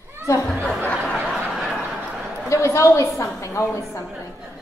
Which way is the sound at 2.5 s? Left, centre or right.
Left.